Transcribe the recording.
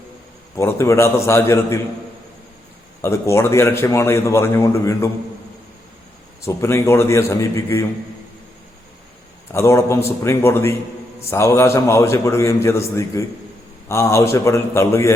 പുറത്തുവിടാത്ത സാഹചര്യത്തിൽ അത് കോടതി അലക്ഷ്യമാണ് എന്ന് പറഞ്ഞുകൊണ്ട് വീണ്ടും സുപ്രീം കോടതിയെ സമീപിക്കുകയും അതോടൊപ്പം സുപ്രീം കോടതി സാവകാശം ആവശ്യപ്പെടുകയും ചെയ്ത സ്ഥിതിക്ക് ആ ആവശ്യപ്പെടൽ തള്ളുകയായിരുന്നു.